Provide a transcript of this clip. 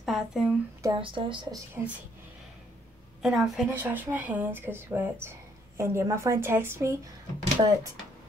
Bathroom downstairs, as you can see. And I finished washing my hands because it's wet. And yeah, my friend texted me, but.